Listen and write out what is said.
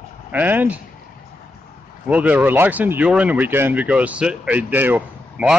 And we'll be relaxing during the weekend because a day of March.